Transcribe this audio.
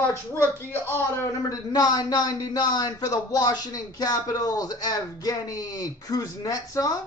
Rookie auto number to 999 for the Washington Capitals, Evgeny Kuznetsov.